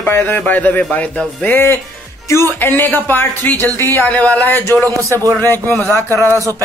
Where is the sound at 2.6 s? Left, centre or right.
Left.